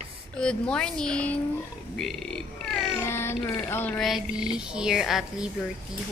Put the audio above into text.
Good morning! And we're already here at Liberty.